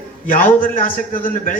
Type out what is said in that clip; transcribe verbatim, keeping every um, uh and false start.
ಯಾವುದರಲ್ಲಿ ಆಸಕ್ತಿ ಅದನ್ನು ಬೆಳೆ.